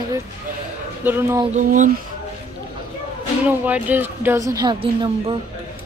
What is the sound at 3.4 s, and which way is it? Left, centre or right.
A woman's voice, centre.